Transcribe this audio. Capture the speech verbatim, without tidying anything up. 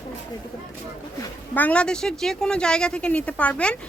বাংলাদেশের যে কোনো জায়গা থেকে নিতে পারবেন।